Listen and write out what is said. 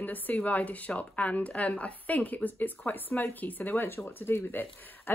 In the Sue Ryder shop, and I think it's quite smoky, so they weren't sure what to do with it.